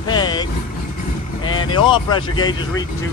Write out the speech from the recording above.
Peg, and the oil pressure gauge is reading too